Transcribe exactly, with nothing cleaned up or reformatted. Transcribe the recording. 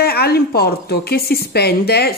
All'importo che si spende.